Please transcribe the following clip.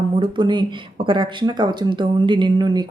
ముడుపుని ఒక రక్షణ కవచంతో ఉండి నిన్ను, నీ